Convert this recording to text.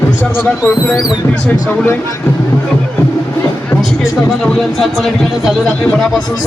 तुषारदादा कोळकडे, बंटी शेठ नवले, ऋषिकेश दादा नवले यांचं आगमन या ठिकाणी झालेलं आहे. मनापासून.